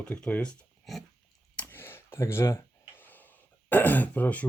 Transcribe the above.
To jest. Także prosił.